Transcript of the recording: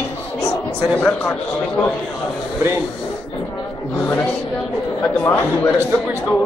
Cerebral cortex, brain, दिमाग, कुछ तो।